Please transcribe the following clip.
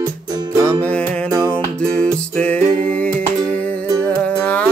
I'm coming home to stay.